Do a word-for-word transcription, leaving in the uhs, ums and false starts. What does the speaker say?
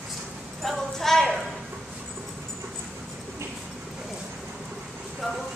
Trouble tire. Trouble.